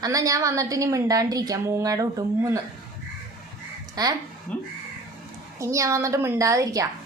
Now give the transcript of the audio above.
എന്നാ ഞാൻ വന്നിട്ട് ഇനി മിണ്ടാണ്ടിരിക്കാം. മൂങ്ങയുടെ ഉട്ടുമ്മുന്ന്. ഇനി ഞാൻ വന്നിട്ട് മിണ്ടാതിരിക്കാം.